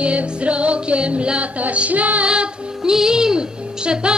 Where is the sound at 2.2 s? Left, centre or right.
Right.